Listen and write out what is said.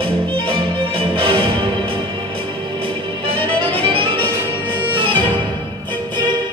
(no speech)